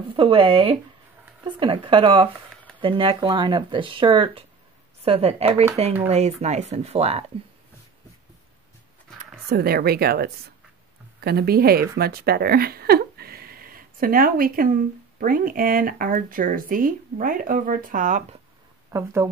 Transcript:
The way. I'm just going to cut off the neckline of the shirt so that everything lays nice and flat. So there we go. It's going to behave much better. So now we can bring in our jersey right over top of the